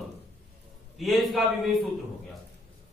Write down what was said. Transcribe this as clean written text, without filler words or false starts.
ये इसका विमीय सूत्र हो गया।